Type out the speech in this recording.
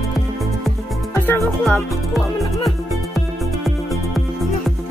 Asa ko kuha man na ma.